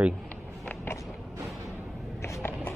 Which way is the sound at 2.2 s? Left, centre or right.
Left.